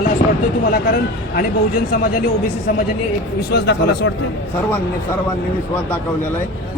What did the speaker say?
असं वाटतंय तुम्हाला? कारण आणि बहुजन समाजाने, ओबीसी समाजाने एक विश्वास दाखवला असं वाटतंय? सर्वांनी सर्वांनी विश्वास दाखवलेला आहे.